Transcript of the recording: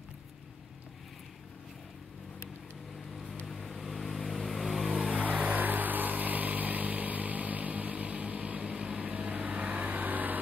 (no speech)